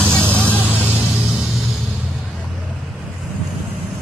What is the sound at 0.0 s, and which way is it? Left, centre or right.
Vehicle, right.